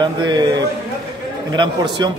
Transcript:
En gran porción.